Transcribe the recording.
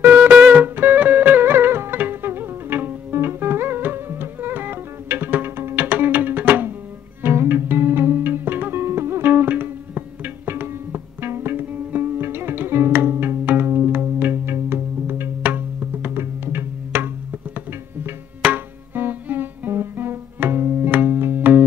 (no speech)